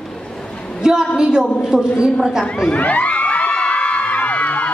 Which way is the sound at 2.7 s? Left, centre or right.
Left.